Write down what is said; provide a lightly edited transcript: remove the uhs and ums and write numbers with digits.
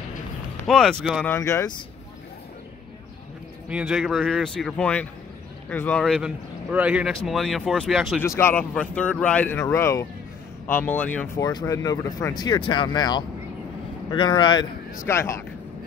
What's going on, guys? Me and Jacob are here at Cedar Point. Here's Valravn. We're right here next to Millennium Force. We actually just got off of our third ride in a row on Millennium Force. We're heading over to Frontier Town now. We're gonna ride Skyhawk.